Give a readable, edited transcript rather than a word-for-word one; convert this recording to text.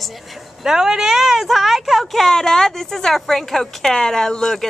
No, it is. Hi, Coquetta. This is our friend Coquetta. Look at